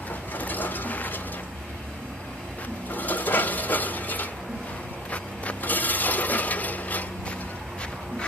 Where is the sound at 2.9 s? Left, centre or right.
Left.